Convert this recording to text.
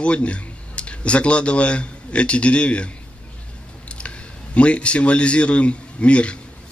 Сегодня, закладывая эти деревья, мы символизируем мир.